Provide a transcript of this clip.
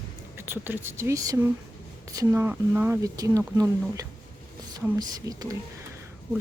538 ціна на відтінок 00. Самий світлий.